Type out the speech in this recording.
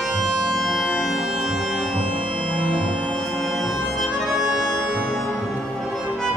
(no speech)